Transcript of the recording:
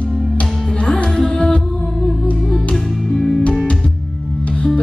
And I'm alone.